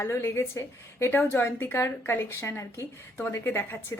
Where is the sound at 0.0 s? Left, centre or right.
Left.